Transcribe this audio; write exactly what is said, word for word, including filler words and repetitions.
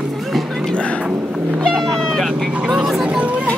Ya, ¿qué, qué vamos a